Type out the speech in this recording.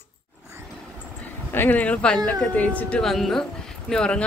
അങ്ങനെ ഞങ്ങൾ പല്ലൊക്കെ തേച്ചിട്ട് വന്നു. ഇനി ഉറങ്ങാൻ.